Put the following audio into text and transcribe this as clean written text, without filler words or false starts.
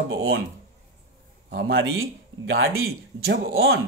On, હમારી ગાડી જબ on.